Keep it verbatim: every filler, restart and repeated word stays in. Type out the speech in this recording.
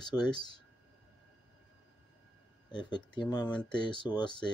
Eso es. Efectivamente eso va a ser.